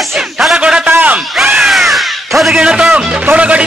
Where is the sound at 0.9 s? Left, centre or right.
Right.